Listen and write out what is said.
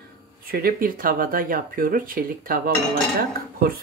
Şöyle bir tavada yapıyoruz. Çelik tava olacak.